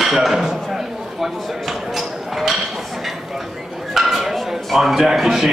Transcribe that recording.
7. On deck is Shane.